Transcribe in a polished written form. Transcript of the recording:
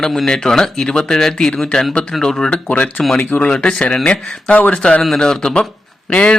മുന്നേറ്റമാണ്. 27,252 വോട്ടുകളുടെ കുറച്ച് മണിക്കൂറുകളായിട്ട് ശരണ്യ ആ ഒരു സ്ഥാനം നിലനിർത്തുമ്പം 7